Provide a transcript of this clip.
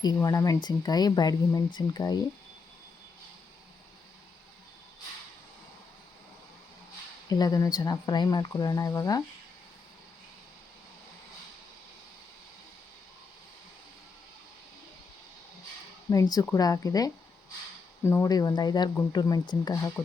ಈಗ ಒಣ ಮೆಣಸಿನ್ಕಾಯಿ, ಬ್ಯಾಡಗಿ ಮೆಣಸಿನ್ಕಾಯಿ ಎಲ್ಲದನ್ನು ಚೆನ್ನಾಗಿ ಫ್ರೈ ಮಾಡ್ಕೊಳ್ಳೋಣ. ಇವಾಗ ಮೆಣಸು ಕೂಡ ಹಾಕಿದೆ ನೋಡಿ, ಒಂದು 5-6 ಗುಂಟೂರು ಮೆಣಸಿನ್ಕಾಯಿ.